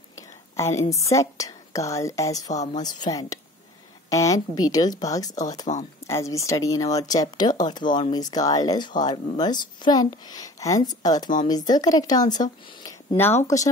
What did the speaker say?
An insect called as farmer's friend. Ant, beetles, bugs, earthworm. As we study in our chapter, earthworm is called as farmer's friend. Hence, earthworm is the correct answer. Now, question.